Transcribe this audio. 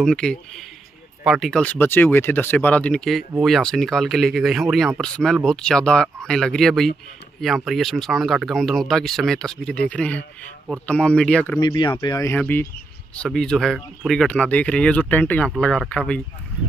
उनके पार्टिकल्स बचे हुए थे 10 से 12 दिन के, वो यहाँ से निकाल के लेके गए हैं। और यहाँ पर स्मेल बहुत ज़्यादा आने लग रही है भाई। यहाँ पर ये शमशान घाट गांव दनौदा की समय तस्वीरें देख रहे हैं और तमाम मीडिया कर्मी भी यहाँ पे आए हैं अभी, सभी जो है पूरी घटना देख रहे हैं। ये जो टेंट यहाँ पर लगा रखा है भाई।